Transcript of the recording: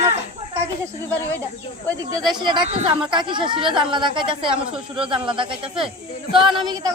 কাকি শাশুড়ি বাড়ি ওইটা ওই দিক দিয়ে যাই সেটা ডাকতেছে, আমার কাকি শাশুড়িও জানলা দেখাইতেছে, আমার শ্বশুরও জানলা দেখাইতেছে। তখন আমি কি।